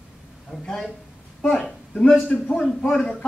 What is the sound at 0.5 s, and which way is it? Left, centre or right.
Speech, centre.